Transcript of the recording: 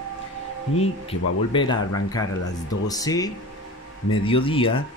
Y que va a volver a arrancar a las 12 mediodía.